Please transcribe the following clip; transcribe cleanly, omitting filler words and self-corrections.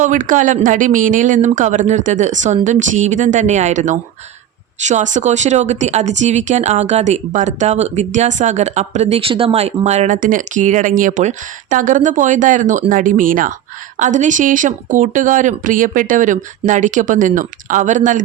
Covid കാലം നടി മീനയിൽ നിന്നും കവർന്നെടുത്തത് സ്വന്തം ജീവിതം തന്നെയായിരുന്നു. ശ്വാസകോശ രോഗത്തെ അതിജീവിക്കാൻ ആകാതെ ഭർത്താവ് വിദ്യാസാഗർ അപ്രതീക്ഷിതമായി മരണത്തിന് കീഴടങ്ങിയപ്പോൾ തകർന്നു പോയതായിരുന്നു നടി മീന. അതിനുശേഷം കൂട്ടുകാരും പ്രിയപ്പെട്ടവരും നടിക്കൊപ്പം നിന്നു. അവർ.